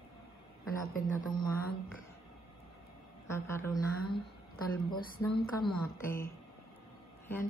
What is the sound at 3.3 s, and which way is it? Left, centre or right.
Speech, centre.